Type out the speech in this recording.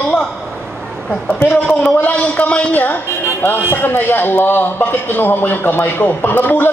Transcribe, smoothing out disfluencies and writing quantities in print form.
Allah. Pero kung nawala yung kamay niya, saka na, "Ya Allah, bakit kinuha mo yung kamay ko?" Pag nabulag